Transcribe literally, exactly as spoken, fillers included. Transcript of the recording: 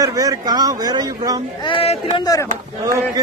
Where, कहाँ, where are you from? Thiruvananthapuram. Okay.